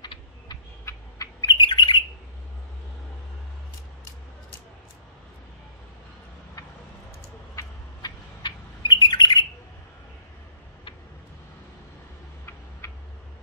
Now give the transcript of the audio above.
(no speech)